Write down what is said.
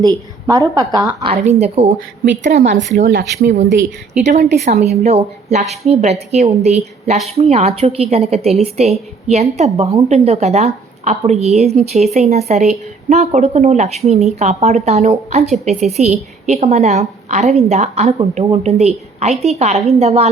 మరోపక్క అరవిందకు మిత్ర మనసులో లక్ష్మి ఉంది. ఇటువంటి సమయంలో లక్ష్మి బ్రతికే ఉంది. లక్ష్మి ఆచూకీ గనక తెలిస్తే ఎంత బాగుంటుందో కదా. అప్పుడు ఏం చేసైనా సరే నా కొడుకును లక్ష్మిని కాపాడుతాను అని చెప్పేసేసి ఇక మన అరవింద అనుకుంటూ ఉంటుంది. అయితే ఇక అరవింద.